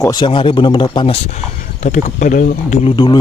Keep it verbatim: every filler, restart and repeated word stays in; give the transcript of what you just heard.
Kok siang hari benar-benar panas. Tapi kepada dulu-dulu.